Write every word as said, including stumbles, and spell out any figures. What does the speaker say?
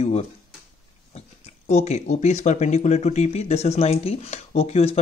Okay, O P is perpendicular to T P, this is ninety, O Q is